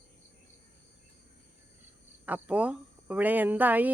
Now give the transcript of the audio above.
അപ്പോൾ ഇവിടെ എന്തായി?